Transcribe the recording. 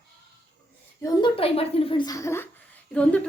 ಇದೊಂದು ಟ್ರೈ ಮಾಡ್ತೀನಿ ಫ್ರೆಂಡ್ಸ್, ಆಗಲ್ಲ. ಇದೊಂದು.